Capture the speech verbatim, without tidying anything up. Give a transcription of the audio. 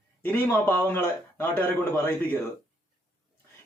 ഇനിയും ആ പാവങ്ങളെ നാട്ടുകാരെ കൊണ്ട് പറയിപ്പിക്കരുത്.